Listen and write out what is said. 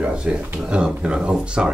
Oh, sorry.